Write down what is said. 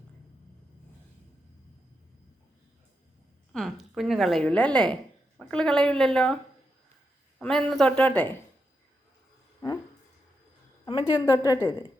കുഞ്ഞു കളയൂല അല്ലേ? മക്കൾ കളയൂലല്ലോ. അമ്മ ഒന്ന് തൊട്ടോട്ടെ? അമ്മച്ചി ഒന്ന് തൊട്ടോട്ടെ ഇത്.